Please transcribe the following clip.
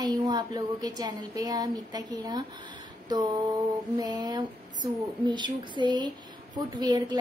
आई हूँ आप लोगों के चैनल पे अमिता खेड़ा। तो मैं मीशो से फुटवेयर।